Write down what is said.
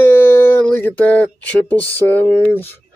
Yeah, look at that. 777s.